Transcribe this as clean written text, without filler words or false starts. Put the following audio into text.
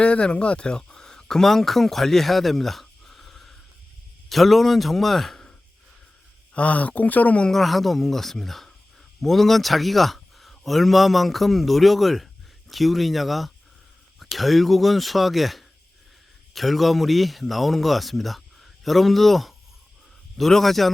되는 것 같아요. 그만큼 관리해야 됩니다. 결론은 정말 공짜로 먹는 건 하나도 없는 것 같습니다. 모든 건 자기가 얼마만큼 노력을 기울이냐가 결국은 수확의 결과물이 나오는 것 같습니다. 여러분들도 노력하지 않으면